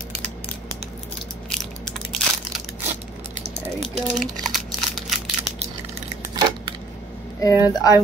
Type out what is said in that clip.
There you go. And I'm